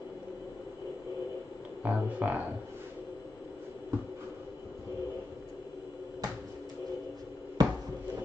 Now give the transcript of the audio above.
5 of 5.